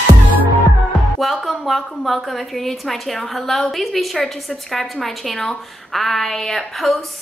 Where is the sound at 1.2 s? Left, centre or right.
Centre.